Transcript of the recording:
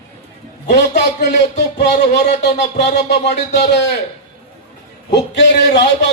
ಗೋಕಾಕ್ನಲ್ಲಿ ಎತ್ತು ಹೋರಾಟವನ್ನು ಪ್ರಾರಂಭ ಮಾಡಿದ್ದಾರೆ. ಹುಕ್ಕೇರಿ, ರಾಯಬಾಗ್.